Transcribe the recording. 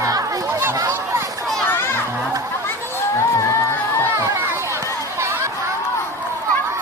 นะครับ น้ำผลไม้ปลาตก